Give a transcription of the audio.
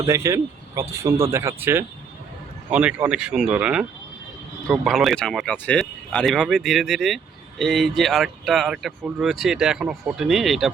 দেখেন কত সুন্দর দেখাচ্ছে, অনেক অনেক সুন্দর। হ্যাঁ, খুব ভালো লেগেছে আমার কাছে। আর এভাবে ধীরে ধীরে এই যে আরেকটা ফুল রয়েছে, এটা এখনো ফোটেনি, এটা।